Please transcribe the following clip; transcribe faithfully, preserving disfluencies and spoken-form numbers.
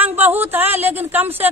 बहुत है, लेकिन कम से।